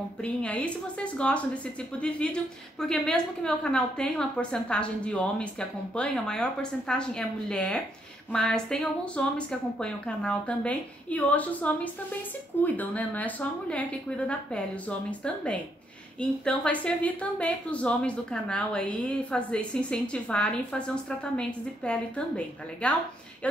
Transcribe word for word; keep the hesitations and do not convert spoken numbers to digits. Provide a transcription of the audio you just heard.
Comprinha aí, se vocês gostam desse tipo de vídeo, porque mesmo que meu canal tenha uma porcentagem de homens que acompanham, a maior porcentagem é mulher, mas tem alguns homens que acompanham o canal também, e hoje os homens também se cuidam, né? Não é só a mulher que cuida da pele, os homens também. Então vai servir também para os homens do canal aí fazer, se incentivarem e fazer uns tratamentos de pele também, tá legal? Eu